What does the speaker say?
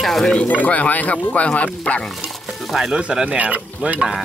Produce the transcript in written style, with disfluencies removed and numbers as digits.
ก้อยหอยครับ ก้อยหอยปลัง สุดท้ายโรยสะระแหน่ โรยหน้า